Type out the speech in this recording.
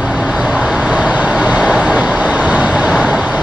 (no speech)